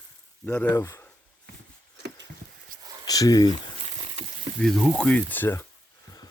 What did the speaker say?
Дерев. Чи відгукується?